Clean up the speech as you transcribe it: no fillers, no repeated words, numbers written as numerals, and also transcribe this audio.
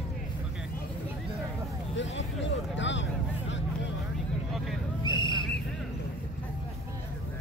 Okay. They're off a little down. Okay.